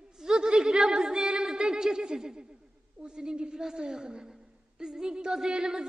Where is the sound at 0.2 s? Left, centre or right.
Centre.